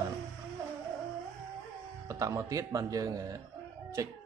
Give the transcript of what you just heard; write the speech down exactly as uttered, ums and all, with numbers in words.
បន្តមកទៀតបានយើងចុច។